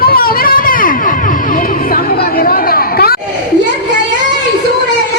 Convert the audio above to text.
விரோத சமூக விரோத இயற்கையை சூறையாடும்.